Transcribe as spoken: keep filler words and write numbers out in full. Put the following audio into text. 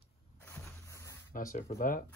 That's it for that.